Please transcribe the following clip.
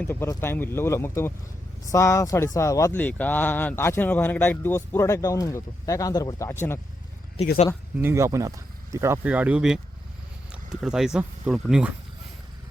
तर परत टाईम होईल लवला. मग तर 6, 6:30 वाजले का अचानक भयानक डायरेक्ट दिवस पुरा डायरेक्ट डाऊन होऊन जातो, डायरेक्ट अंधार पडतो अचानक. ठीक आहे, चला निघूया आपण आता. तिकडं आपली गाडी उभी आहे, तिकडं जायचं, थोडं पण निघू.